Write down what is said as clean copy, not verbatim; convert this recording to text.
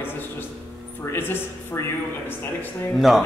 Is this for you an aesthetics thing? No.